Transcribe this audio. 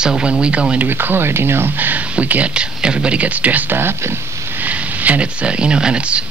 So when we go in to record, you know, everybody gets dressed up, and it's, you know, and it's